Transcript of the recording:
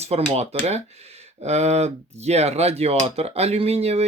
Трансформатори. Є радіатор алюмінієвий.